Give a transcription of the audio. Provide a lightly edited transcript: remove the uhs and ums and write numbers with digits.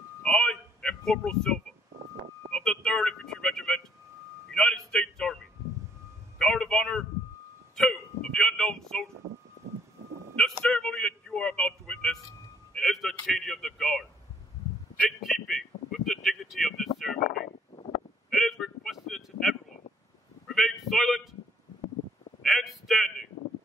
I am Corporal Silva of the 3rd Infantry Regiment, United States Army, Guard of Honor, 2 of the Unknown Soldier. The ceremony that you are about to witness is the changing of the guard. In keeping with the dignity of this ceremony, it is requested that everyone remain silent and standing.